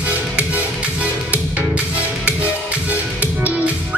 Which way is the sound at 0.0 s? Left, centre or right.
Centre.